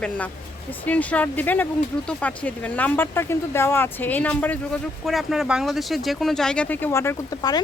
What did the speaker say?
না, স্ক্রিনশট দিবেন এবং দ্রুত পাঠিয়ে দিবেন। নাম্বারটা কিন্তু দেওয়া আছে, এই নাম্বারে যোগাযোগ করে আপনারা বাংলাদেশের যে কোনো জায়গা থেকে অর্ডার করতে পারেন।